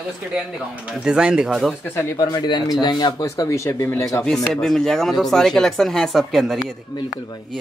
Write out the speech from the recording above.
इसके डिजाइन दिखाऊंगा, डिजाइन दिखा दो। इसके स्लीपर में डिजाइन मिल जाएंगे आपको, इसका वी शेप भी मिलेगा, वी शेप भी मिल जाएगा, मतलब सारे कलेक्शन है सबके अंदर। ये देखिए बिल्कुल भाई। ये।